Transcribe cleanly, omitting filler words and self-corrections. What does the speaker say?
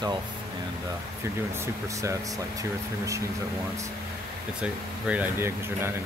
And if you're doing supersets, like 2 or 3 machines at once, it's a great idea because you're not